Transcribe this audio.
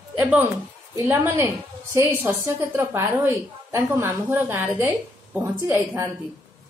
ଏବଂ ପିଲାମାନେ ସେଇ ଶସ୍ୟ କ୍ଷେତ୍ର ପାର ହୋଇ ତାଙ୍କ ମାମୁଁଘର ଗାଁରେ ଯାଇ ପହଞ୍ଚି ଯାଇଥାନ୍ତି।